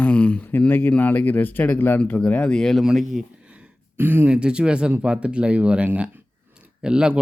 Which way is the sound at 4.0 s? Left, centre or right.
Right.